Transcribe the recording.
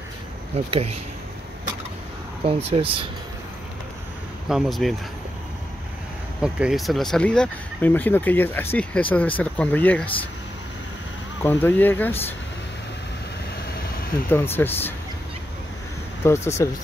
Ok. Entonces, vamos viendo. Ok, esta es la salida. Me imagino que ya es así. Eso debe ser cuando llegas. Cuando llegas, entonces, todo esto es el